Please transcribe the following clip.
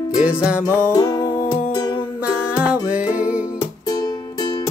'Cause I'm on my way.